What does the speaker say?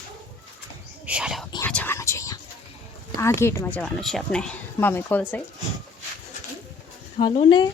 ચલો, અહીંયા જવાનું છે, અહીંયા આ ગેટમાં જવાનું છે આપણે. મમ્મી ખોલશે. હલો ને.